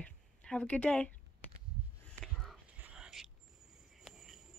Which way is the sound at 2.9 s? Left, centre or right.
Centre.